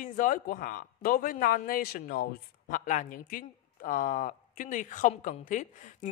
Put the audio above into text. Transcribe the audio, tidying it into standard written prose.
Biên giới của họ đối với non-nationals hoặc là những chuyến đi không cần thiết.